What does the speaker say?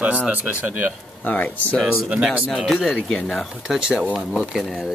That's the basic idea. All right, so the next now do that again. Now touch that while I'm looking at it.